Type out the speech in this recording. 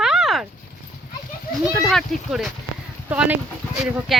ধর, মুখে ধর ঠিক করে। তো অনেক এই দেখো।